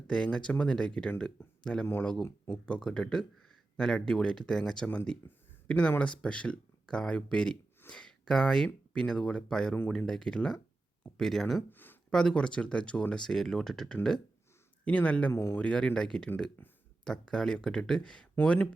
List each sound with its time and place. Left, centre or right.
0.1 s speech: centre
11.7 s a sound: left
12.1 s speech: centre
15.3 s speech: left
15.5 s speech: centre
16.6 s speech: left
17.0 s speech: centre